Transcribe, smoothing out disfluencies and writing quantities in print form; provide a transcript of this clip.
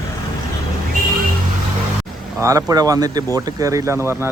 ആലപ്പുഴ വന്നിട്ട് ബോട്ട് കയറിയില്ല എന്ന് പറഞ്ഞാൽ.